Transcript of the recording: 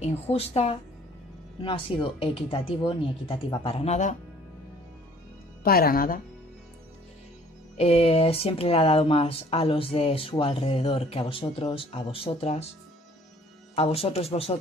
Injusta, no ha sido equitativo ni equitativa para nada. Para nada. Siempre le ha dado más a los de su alrededor que a vosotros, a vosotras. A vosotros, vosotras.